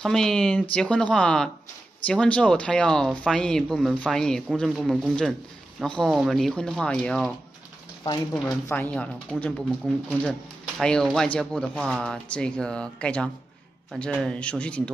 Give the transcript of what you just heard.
他们结婚的话，结婚之后他要翻译部门翻译，公证部门公证，然后我们离婚的话也要翻译部门翻译啊，然后公证部门公证，还有外交部的话这个盖章，反正手续挺多。